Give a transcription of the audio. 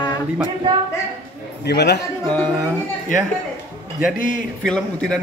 5. Gimana? Ya, jadi film Uti dan